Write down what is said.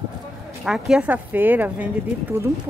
Aqui essa feira vende de tudo um pouco.